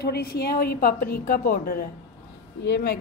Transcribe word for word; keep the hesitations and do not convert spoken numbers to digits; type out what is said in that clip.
थोड़ी सी है और ये पापरिका पाउडर है, ये मैं।